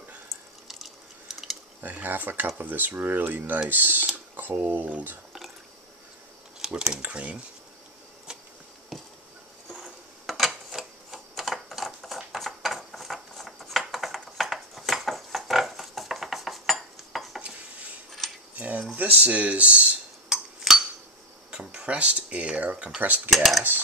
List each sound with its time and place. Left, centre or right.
0.7 s a sound: centre
1.8 s speech: right
6.6 s speech: centre
7.0 s speech: right
8.9 s chop: centre
9.8 s typewriter: centre
14.3 s a sound: centre
18.2 s cutlery: centre
18.6 s a sound: right
18.9 s speech: right
20.2 s clink: centre
21.5 s speech: centre; by 23.3 s right
23.3 s cutlery: centre